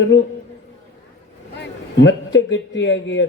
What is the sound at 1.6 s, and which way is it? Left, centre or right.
A man's voice, left.